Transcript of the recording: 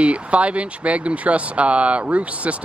The 5-inch Magnum Truss roof system.